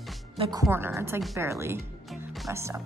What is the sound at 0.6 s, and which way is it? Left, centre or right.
A woman's voice, centre.